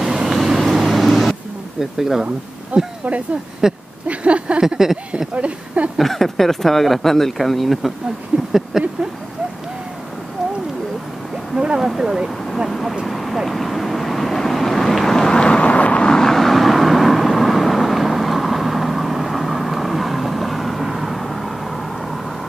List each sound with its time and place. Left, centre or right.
0.0 s vehicle: centre
1.8 s speech: centre
2.7 s speech: right
3.6 s speech: centre
4.1 s speech: right
4.6 s speech: centre
5.3 s speech: right
5.9 s speech: centre
8.5 s a sound: centre
11.5 s speech: centre
11.8 s speech: centre
13.0 s speech: centre
13.5 s vehicle: centre; by 16.1 s left
16.1 s vehicle: centre